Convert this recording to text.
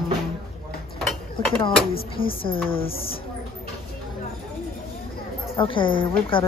Look at all these pieces. Okay, we've got